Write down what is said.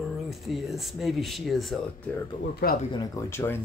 Ruthie is. Maybe she is out there, but we're probably going to go join